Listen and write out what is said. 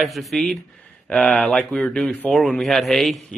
To feed, like we were doing before when we had hay.